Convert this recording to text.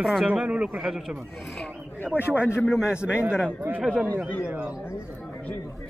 الثمن ولا كل حاجة بثمن؟ بغى شي واحد نجملو معاه 70 درهم، كل حاجة 100.